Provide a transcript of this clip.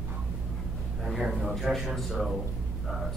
I'm hearing no objection, so.